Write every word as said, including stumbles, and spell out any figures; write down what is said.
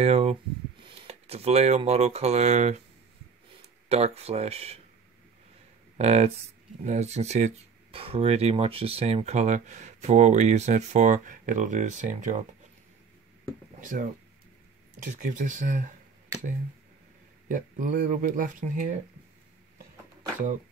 It's a Vallejo Model Color Dark Flesh. Uh, it's, as you can see, it's pretty much the same color for what we're using it for. It'll do the same job. So, just give this a see. Yep, a little bit left in here. So.